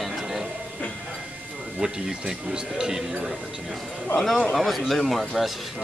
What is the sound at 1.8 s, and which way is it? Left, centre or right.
Speech, centre.